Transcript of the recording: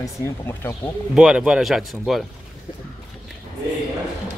Em cima pra mostrar um pouco. Bora, bora, Jadson, bora.